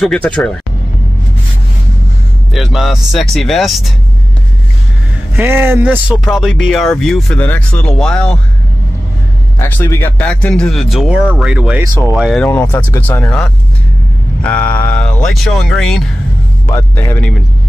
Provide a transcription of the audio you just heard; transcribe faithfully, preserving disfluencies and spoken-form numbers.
Go get the trailer. There's my sexy vest. And this will probably be our view for the next little while. Actually, we got backed into the door right away, so I don't know if that's a good sign or not. Uh, light showing green, but they haven't even